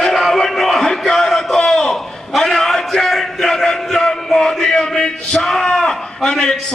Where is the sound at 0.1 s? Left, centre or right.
Centre.